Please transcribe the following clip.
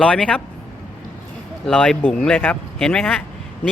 ลอยไหมครับ ลอยบุ๋งเลยครับ เห็นไหมฮะ